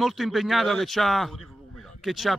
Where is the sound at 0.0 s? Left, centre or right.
Centre.